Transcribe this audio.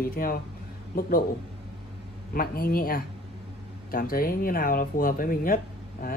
Theo mức độ mạnh hay nhẹ, cảm thấy như nào là phù hợp với mình nhất. Đấy.